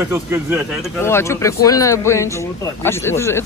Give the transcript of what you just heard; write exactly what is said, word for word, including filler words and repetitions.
Хотел сказать взять, а это, короче, О, а что, прикольная бенч. Вот так, а это же, это